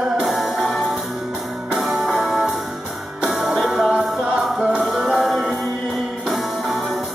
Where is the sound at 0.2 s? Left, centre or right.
Centre.